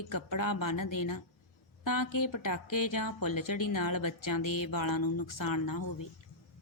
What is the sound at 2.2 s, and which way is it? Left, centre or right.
A woman's voice, left.